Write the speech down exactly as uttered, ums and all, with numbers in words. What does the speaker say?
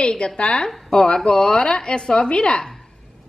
Tá? Ó, agora é só virar.